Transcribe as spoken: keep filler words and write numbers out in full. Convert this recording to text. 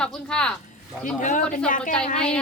ขอบคุณค่ะ กินเถอะ คนที่ส่งหัวใจให้นะ